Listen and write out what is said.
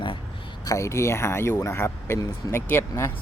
นะใครที่หาอยู่นะครับ เป็น naked นะ